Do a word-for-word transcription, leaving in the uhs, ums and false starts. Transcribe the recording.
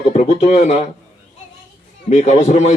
ఒక ప్రభుత్వమేనా? మీకు అవసరమైతే.